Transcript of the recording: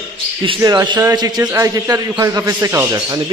Dişileri aşağıya çekeceğiz. Erkekler yukarı kafeste kalacak. Hani.